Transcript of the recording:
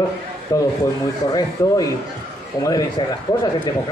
Todo fue muy correcto y como deben ser las cosas en democracia.